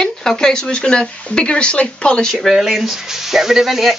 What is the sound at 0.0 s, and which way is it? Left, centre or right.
Speech, centre.